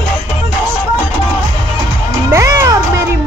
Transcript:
मैं और मेरी।